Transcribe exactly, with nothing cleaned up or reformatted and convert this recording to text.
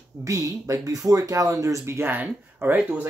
B, like before calendars began, all right, there was like